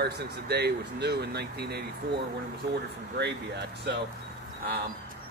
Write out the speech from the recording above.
Since the day it was new in 1984 when it was ordered from Grabiak. So